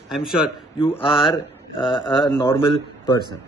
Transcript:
I'm sure you are a normal person.